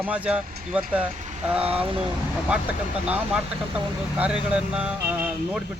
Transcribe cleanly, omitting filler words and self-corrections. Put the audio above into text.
ಸಮಾಜ ಇವತ್ತು ಅವನು ಮಾಡ್ತಕ್ಕಂಥ, ನಾವು ಮಾಡ್ತಕ್ಕಂಥ ಒಂದು ಕಾರ್ಯಗಳನ್ನು ನೋಡಿಬಿಟ್ಟು.